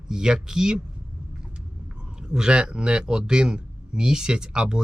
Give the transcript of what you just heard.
Які вже не один місяць або